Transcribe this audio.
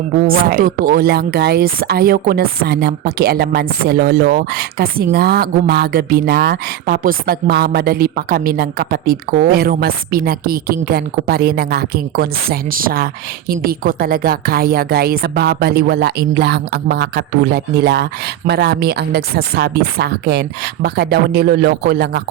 Buhay. Sa totoo lang, guys, ayaw ko na sanang pakialaman si Lolo kasi nga gumagabi na, tapos nagmamadali pa kami ng kapatid ko. Pero mas pinakikinggan ko pa rin ang aking konsensya. Hindi ko talaga kaya, guys, nababaliwalain lang ang mga katulad nila. Marami ang nagsasabi sa akin, baka daw niloloko lang ako.